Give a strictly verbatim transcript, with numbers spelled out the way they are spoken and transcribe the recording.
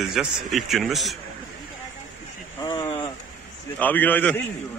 Edeceğiz. İlk günümüz. Abi günaydın.